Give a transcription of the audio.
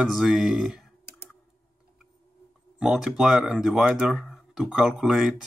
The multiplier and divider to calculate.